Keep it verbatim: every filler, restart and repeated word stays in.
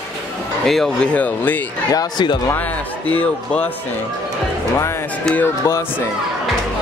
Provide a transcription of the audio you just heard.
They over here lit. Y'all see the line still busting. Line still busting.